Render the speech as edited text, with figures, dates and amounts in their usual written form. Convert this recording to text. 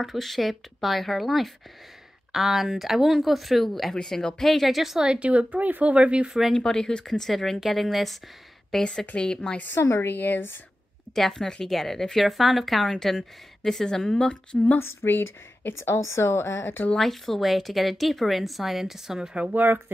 Was shaped by her life. And I won't go through every single page. I just thought I'd do a brief overview for anybody who's considering getting this. Basically, my summary is definitely get it. If you're a fan of Carrington, this is a must read. It's also a delightful way to get a deeper insight into some of her work, the